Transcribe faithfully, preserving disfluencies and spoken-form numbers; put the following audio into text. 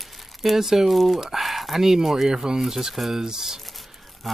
Yeah, so I need more earphones just 'cause.